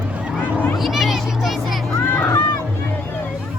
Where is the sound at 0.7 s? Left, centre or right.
Centre.